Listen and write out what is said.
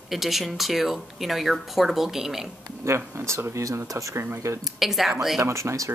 addition to, you know, your portable gaming. Yeah, instead of using the touchscreen, make it that much nicer.